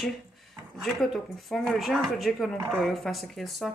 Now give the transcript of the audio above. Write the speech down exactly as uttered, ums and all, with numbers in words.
O dia que eu tô com fome, eu janto. O dia que eu não tô, eu faço aquele só.